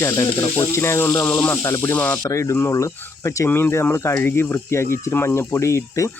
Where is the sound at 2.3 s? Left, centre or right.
Left.